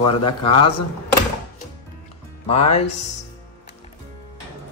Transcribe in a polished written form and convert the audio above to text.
Fora da casa. Mas...